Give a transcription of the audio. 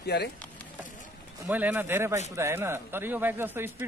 के अरे? मैले होइन धेरै बाइक कुदाएँ होइन, तर यो बाइक जस्तो स्पिड।